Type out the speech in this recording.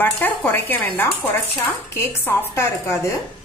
Butter குறைக்க வேண்டாம், குறைச்சா கேக் சாஃப்டா இருக்காது.